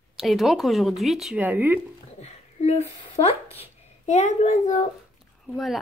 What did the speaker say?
Et donc aujourd'hui, tu as eu le phoque et un oiseau. Voilà.